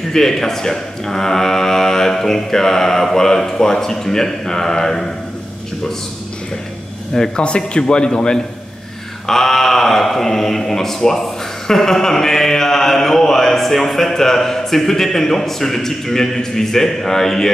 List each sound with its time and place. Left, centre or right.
0.1 s speech: centre
7.3 s a man's voice: left